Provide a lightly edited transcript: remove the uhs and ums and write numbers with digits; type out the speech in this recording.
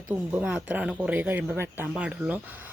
തുമ്പ് മാത്രമാണ് കുറേ കഴിയുമ്പോൾ വെട്ടാൻ പാടുള്ളൂ.